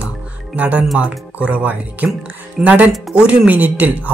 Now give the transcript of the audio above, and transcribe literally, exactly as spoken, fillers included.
നടന്മാർ കുറവായിരിക്കും. നടൻ ഒരു മിനിറ്റിൽ.